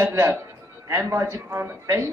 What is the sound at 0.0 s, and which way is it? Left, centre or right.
A woman's voice, right.